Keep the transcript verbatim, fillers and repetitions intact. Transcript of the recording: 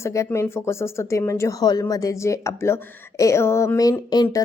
सगळ्यात main focus असतं ते म्हणजे हॉलमध्ये जे आपलं मेन एंटर.